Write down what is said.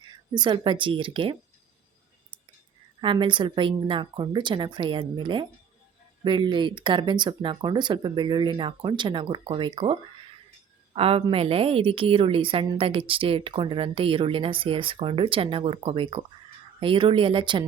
ಸ್ವಲ್ಪ ಜೀರಿಗೆ, ಆಮೇಲೆ ಸ್ವಲ್ಪ ಹಿಂಗನ್ನ ಹಾಕ್ಕೊಂಡು ಚೆನ್ನಾಗಿ ಫ್ರೈ ಆದಮೇಲೆ ಬೆಳ್ಳುಳ್ಳಿ, ಕರ್ಬೇವಿನ ಸೊಪ್ಪನ್ನ ಹಾಕ್ಕೊಂಡು ಸ್ವಲ್ಪ ಬೆಳ್ಳುಳ್ಳಿನ ಹಾಕ್ಕೊಂಡು ಚೆನ್ನಾಗಿ ಹುರ್ಕೋಬೇಕು. ಆಮೇಲೆ ಇದಕ್ಕೆ ಈರುಳ್ಳಿ ಸಣ್ಣದಾಗಿ ಹೆಚ್ಚಿ ಇಟ್ಕೊಂಡಿರೋಂಥ ಈರುಳ್ಳಿನ ಸೇರಿಸ್ಕೊಂಡು ಚೆನ್ನಾಗಿ ಹುರ್ಕೋಬೇಕು. ಈರುಳ್ಳಿ ಎಲ್ಲ ಚೆನ್ನಾಗಿ.